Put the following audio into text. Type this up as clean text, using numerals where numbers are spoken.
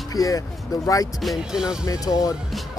Repair, the right maintenance method.